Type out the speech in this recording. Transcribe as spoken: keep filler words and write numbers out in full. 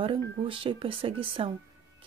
Angústia e perseguição.